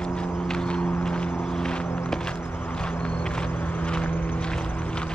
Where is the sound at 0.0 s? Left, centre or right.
Left.